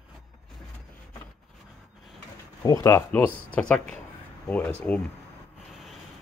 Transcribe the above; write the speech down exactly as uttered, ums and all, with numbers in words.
Hoch da, los, zack, zack. Oh, er ist oben.